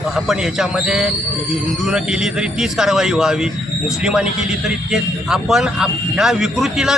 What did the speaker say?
आपण याच्यामध्ये हिंदूनं केली तरी तीच कारवाई व्हावी, मुस्लिमांनी केली तरी तेच. आपण ह्या विकृतीला.